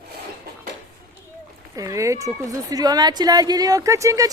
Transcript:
Evet, çok hızlı sürüyor. Mert Hilal geliyor. Kaçın kaçın.